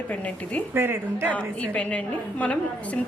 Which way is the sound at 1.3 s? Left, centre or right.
Centre.